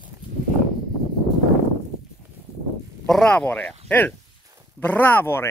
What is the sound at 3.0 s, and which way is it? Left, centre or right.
Speech, centre.